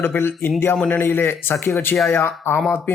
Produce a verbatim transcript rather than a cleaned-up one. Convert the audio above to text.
തെരഞ്ഞെടുപ്പിൽ ഇന്ത്യ മുന്നണിയിലെ സഖ്യകക്ഷിയായ ആം ആദ്മി.